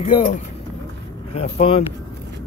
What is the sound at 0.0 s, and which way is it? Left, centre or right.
Speech, left.